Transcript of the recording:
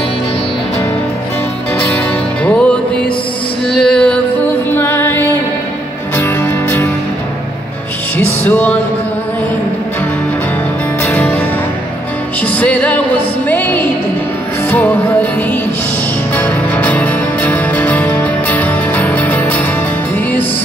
Oh, this love of mine, she's so unkind. She said I was made for her leash. This